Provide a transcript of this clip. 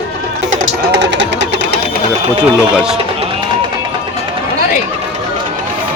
প্রচুর লোক আছে।